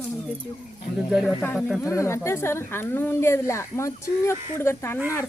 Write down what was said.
అంటే సార్ అన్నం ఉండేదిలే, మా చిన్న కూడుగా తన్నారు.